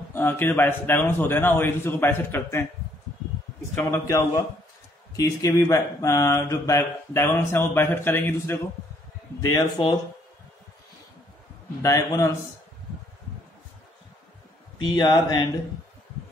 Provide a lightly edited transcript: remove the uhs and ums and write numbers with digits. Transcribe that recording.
के जो डायगोनल्स होते हैं ना, वो एक दूसरे को बाइसेक्ट करते हैं। इसका मतलब क्या हुआ कि इसके भी जो डायगोनल्स हैं वो बाइसेक्ट करेंगे दूसरे को। Therefore diagonals PR and